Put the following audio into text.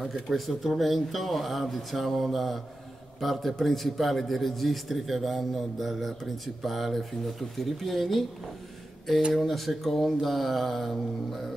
Anche questo strumento ha, diciamo, una parte principale di registri che vanno dal principale fino a tutti i ripieni e una seconda.